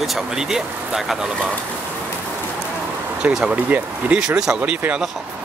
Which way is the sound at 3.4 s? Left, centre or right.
Right.